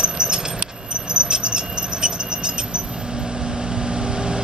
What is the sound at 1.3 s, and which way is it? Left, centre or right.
Mouse, right.